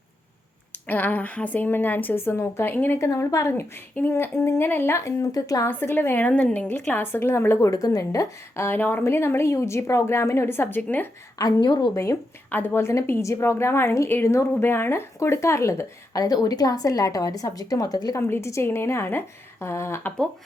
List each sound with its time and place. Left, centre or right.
0.7 s a woman's voice: left
2.7 s a woman's voice: left
3.0 s a woman's voice: left
3.9 s a woman's voice: left
5.6 s a woman's voice: left
8.6 s a woman's voice: left
11.3 s a woman's voice: left
12.5 s a woman's voice: left
18.2 s a woman's voice: left